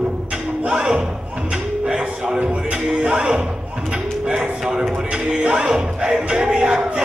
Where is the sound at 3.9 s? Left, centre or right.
Centre.